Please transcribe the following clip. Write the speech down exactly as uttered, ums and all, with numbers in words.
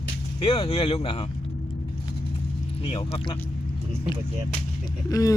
เพี่ยวทุเรียนลูกนะฮะ เหนียวคักนะ บ่เจ็บ อืม.